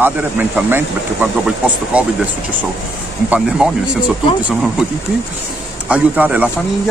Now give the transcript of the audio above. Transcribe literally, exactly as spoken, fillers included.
Mentalmente, perché dopo il post-Covid è successo un pandemonio, nel senso tutti sono venuti qui, aiutare la famiglia.